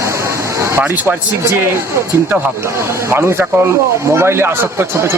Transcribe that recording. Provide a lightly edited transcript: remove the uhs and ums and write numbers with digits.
পারিপার্শ্বিক যে চিন্তাভাবনা, মানুষ এখন মোবাইলে আসক্ত, ছোট ছোট।